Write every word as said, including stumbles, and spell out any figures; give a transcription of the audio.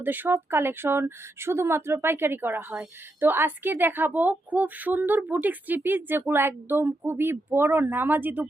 সব কালেকশন শুধুমাত্র পাইকারি করা হয়। তো আজকে দেখাবো খুব সুন্দর boutiques three piece, যেগুলো একদম খুবই বড় নামাজি।